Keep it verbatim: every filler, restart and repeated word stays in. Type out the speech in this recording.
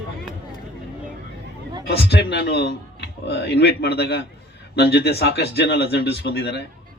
First time ನಾನು invite ಮಾಡಿದಾಗ ನನ್ನ ಜೊತೆ ಸಾಕಷ್ಟು ಜನ ಲೆಜೆಂಡರೀಸ್ ಬಂದಿದ್ದಾರೆ.